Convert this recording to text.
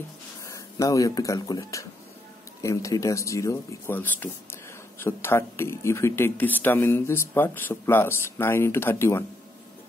Now we have to calculate M3 dash 0 equals to, so 30, if we take this term in this part, so plus 9 into 31.